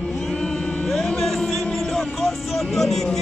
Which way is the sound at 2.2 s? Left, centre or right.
Centre.